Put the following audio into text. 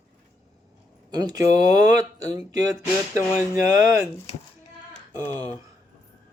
Ang cute! Ang cute-cute naman yan. Oh.